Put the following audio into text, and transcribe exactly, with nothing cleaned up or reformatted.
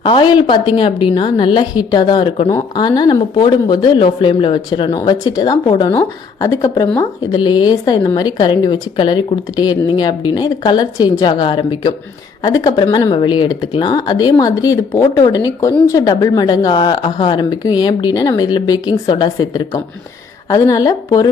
Oil பார்த்தீங்க அப்படின்னா நல்லா ஹீட்டாக தான் இருக்கணும். ஆனால் நம்ம போடும்போது லோ ஃப்ளேமில் வச்சிடணும். வச்சுட்டு தான் போடணும். அதுக்கப்புறமா இது லேசாக இந்த மாதிரி கரண்டி வச்சு கிளறி கொடுத்துட்டே இருந்தீங்க அப்படின்னா இது கலர் சேஞ்ச் ஆக ஆரம்பிக்கும். அதுக்கப்புறமா நம்ம வெளியே எடுத்துக்கலாம். அதே மாதிரி இது போட்ட உடனே கொஞ்சம் டபுள் மடங்கு ஆக ஆரம்பிக்கும். ஏன் அப்படின்னா நம்ம இதில் பேக்கிங் சோடா சேர்த்துருக்கோம். அதனால பொறு.